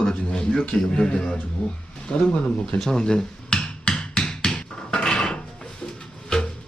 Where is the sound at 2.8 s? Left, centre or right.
Centre.